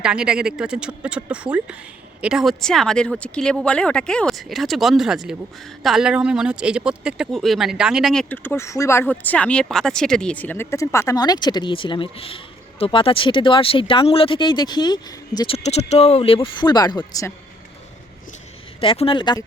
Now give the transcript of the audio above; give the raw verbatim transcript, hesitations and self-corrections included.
ডাঙে ডাঙে দেখতে পাচ্ছেন ছোট্ট ছোট্ট ফুল। এটা হচ্ছে আমাদের হচ্ছে কী লেবু বলে ওটাকে, এটা হচ্ছে গন্ধরাজ লেবু। তো আল্লাহর রহমে মনে হচ্ছে এই যে প্রত্যেকটা মানে ডাঙে ডাঙে একটু একটু করে ফুল বার হচ্ছে। আমি এর পাতা ছেটে দিয়েছিলাম, দেখতে পাচ্ছেন পাতা আমি অনেক ছেটে দিয়েছিলাম এর। তো পাতা ছেটে দেওয়ার সেই ডাংগুলো থেকেই দেখি যে ছোট্ট ছোট্ট লেবুর ফুল বার হচ্ছে। তো এখন আর গাছ।